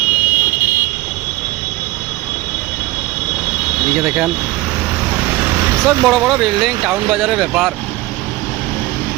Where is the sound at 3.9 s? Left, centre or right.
Centre.